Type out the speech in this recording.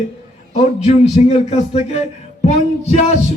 অর্জুন সিং এর কাছ থেকে 50।